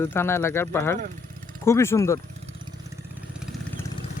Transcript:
থানা এলাকার পাহাড় খুবই সুন্দর।